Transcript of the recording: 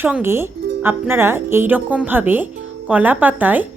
সঙ্গে আপনারা এই রকমভাবে কলা পাতায়।